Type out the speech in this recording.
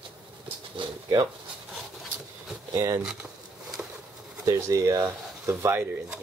There we go. And there's the divider in here.